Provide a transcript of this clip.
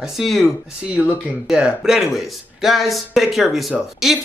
I see you. I see you looking. Yeah. But anyways, guys, take care of yourself. If